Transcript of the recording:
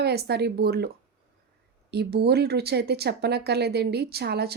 వేస్తారు ఈ బూరెలు. ఈ బూరెల రుచి అయితే చెప్పనక్కర్లేదండి, చాలా.